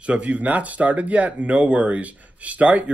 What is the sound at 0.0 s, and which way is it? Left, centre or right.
Speech, right.